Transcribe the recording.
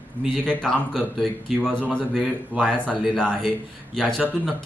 मी जे काही काम करतोय किंवा जो माझा वेळ वाया चाललेला आहे याच्यातून नक्की.